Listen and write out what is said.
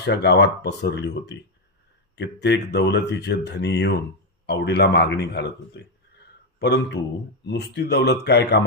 गावात पसरली होती. कित्येक दौलतीचे धनी येऊन आवडीला मागणी घालत होते. परंतु नुसती दौलत काय कामा.